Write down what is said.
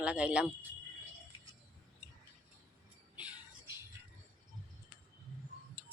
লাগাইলাম।